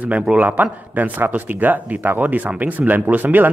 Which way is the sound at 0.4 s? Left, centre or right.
Right.